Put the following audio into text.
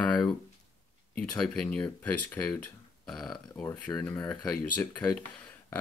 Now you type in your postcode, or if you're in America, your zip code.